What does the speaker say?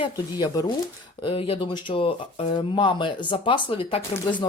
Тоді я беру. Я думаю, що мами запасливі так приблизно.